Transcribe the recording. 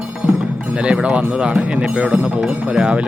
ഇന്നലെ ഇവിടെ വന്നതാണ്, ഇന്നിപ്പോൾ ഇവിടെ നിന്ന് പോകും. അപ്പോൾ രാവിലെ.